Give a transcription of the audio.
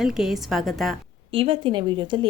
ಗೆ ಸ್ವಾಗತ. ಇವತ್ತಿನ ವಿಡಿಯೋದಲ್ಲಿ.